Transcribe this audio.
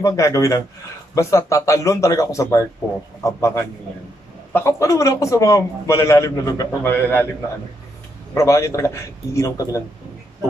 Bang gagawin ng... Basta tatalon talaga ako sa barko. Abangan nyo yan. Takot pa naman ako sa mga malalalim na lugar, o malalalim na ano. Pero abangan nyo talaga, iinom kami ng